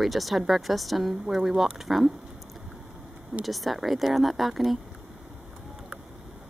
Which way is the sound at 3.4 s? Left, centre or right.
Centre.